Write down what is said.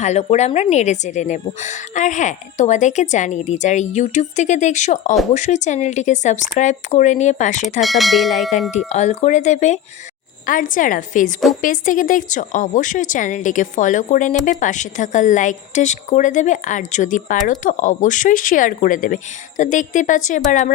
ভালো করে আমরা নেড়ে চেড়ে নেব। আর হ্যাঁ, তোমাদেরকে জানিয়ে দিই, যারা ইউটিউব থেকে দেখছো অবশ্যই চ্যানেলটিকে সাবস্ক্রাইব করে নিয়ে পাশে থাকা বেল আইকনটি অল করে দেবে। আর যারা ফেসবুক পেজ থেকে দেখছো অবশ্যই চ্যানেলটিকে ফলো করে নেবে, পাশে থাকা লাইকটা করে দেবে, আর যদি পারো তো অবশ্যই শেয়ার করে দেবে। তো দেখতে পাচ্ছ এবার আমরা।